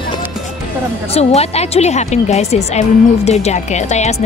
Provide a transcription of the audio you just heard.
So what actually happened, guys, is I removed their jacket. I asked